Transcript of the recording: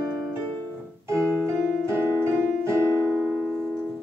(no speech)